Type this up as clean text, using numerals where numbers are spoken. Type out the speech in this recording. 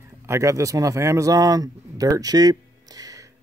I got this one off Amazon, dirt cheap.